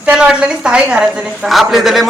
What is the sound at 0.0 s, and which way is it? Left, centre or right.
A man's voice, centre.